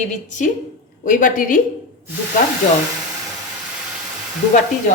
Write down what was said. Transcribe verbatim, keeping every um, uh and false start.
দিচ্ছি ওই বাটিরই দু কাপ জল, দু বাটি জল।